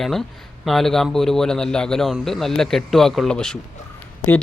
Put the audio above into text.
നാല് കാമ്പ് ഒരുപോലെ നല്ല അകലമുണ്ട്. നല്ല കെട്ടുവാക്കുള്ള പശു. തീറ്റ.